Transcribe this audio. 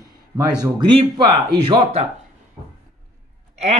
Mas o Gripa e J.